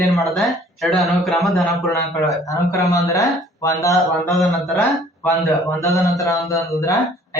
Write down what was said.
ಏನ್ ಮಾಡದ? ಎರಡು ಅನುಕ್ರಮ ಧನ ಪೂರ್ಣಾಂಕಗಳು. ಅನುಕ್ರಮ ಅಂದ್ರ ಒಂದಾದ ನಂತರ ಒಂದ್, ಒಂದಾದ ನಂತರ ಒಂದ್ ಅಂದ್ರ.